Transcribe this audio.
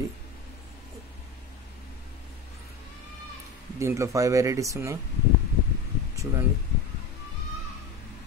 దీంట్లో 5 వెరైటీస్ ఉన్నాయి చూడండి.